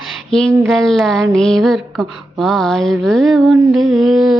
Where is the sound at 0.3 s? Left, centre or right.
Centre.